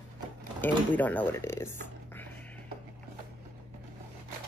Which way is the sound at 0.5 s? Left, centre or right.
Centre.